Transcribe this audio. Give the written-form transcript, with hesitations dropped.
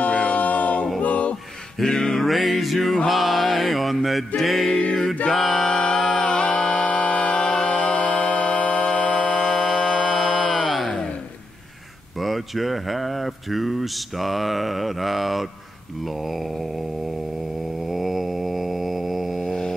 Will know. He'll raise you high on the day you die. But you have to start out low.